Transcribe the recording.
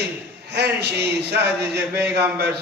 Her şeyi sadece Peygamber.